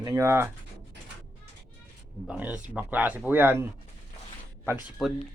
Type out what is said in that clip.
Ano nyo ah. Bangis, ibang klase po yan. Pagsipod.